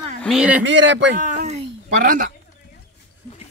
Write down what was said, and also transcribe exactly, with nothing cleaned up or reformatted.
Mire. Mire, pues. Parranda.